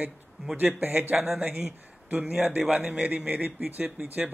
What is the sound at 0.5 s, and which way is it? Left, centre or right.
Speech, right.